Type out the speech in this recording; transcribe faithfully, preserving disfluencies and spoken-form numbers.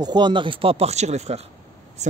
Pourquoi on n'arrive pas à partir, les frères? C'est